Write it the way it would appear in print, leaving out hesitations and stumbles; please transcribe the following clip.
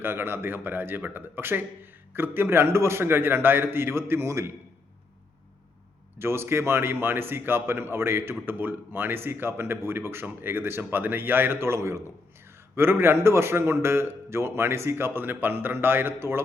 അദ്ദേഹം പരാജയപ്പെട്ടത്. പക്ഷേ കൃത്യം 2 വർഷം കഴിഞ്ഞ് 2023 ജോസ് കെ മാണിയും മാണി സി കാപ്പനും അവിടെ ഏറ്റുമുട്ടുമ്പോൾ മാണി സി കാപ്പന്റെ ഭൂരിപക്ഷം ഏകദേശം 15,000-ത്തോളം ഉയർന്നു. വെറും 2 വർഷം കൊണ്ട് മാണി സി കാപ്പന് 12,000-ത്തോളം.